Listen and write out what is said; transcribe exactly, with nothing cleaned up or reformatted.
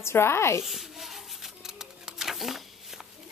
That's right.